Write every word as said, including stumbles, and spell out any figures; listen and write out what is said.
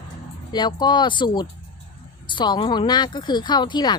แล้วก็สูตร สองของหน้าก็คือเข้าที่หลัก